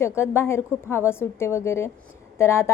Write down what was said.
शकत, बाहेर खूप हवा सुटते वगैरे. तर आता.